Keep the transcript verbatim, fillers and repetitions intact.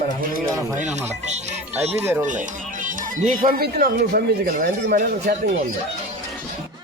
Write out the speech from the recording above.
అవి దగ్గర ఉన్నాయి. నీకు పంపించి నాకు నువ్వు పంపించగలవు, ఎందుకు మన సెట్టింగ్ ఉంది.